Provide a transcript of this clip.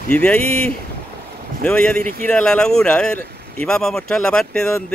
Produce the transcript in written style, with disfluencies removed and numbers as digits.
Y de ahí me voy a dirigir a la laguna, a ver, y vamos a mostrar la parte donde